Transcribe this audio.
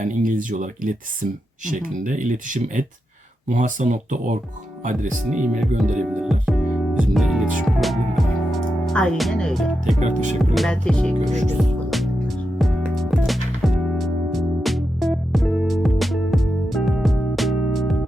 Yani İngilizce olarak iletişim şeklinde iletişim@muhassa.org adresini e-mail gönderebilirler. Bizimle iletişim kurabilirler. Aynen öyle. Tekrar teşekkür ederim. Ben teşekkür ederim.